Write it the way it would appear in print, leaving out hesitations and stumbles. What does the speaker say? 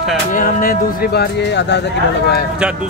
ये हमने दूसरी बार ये आधा आधा किलो लगवाया है। अच्छा।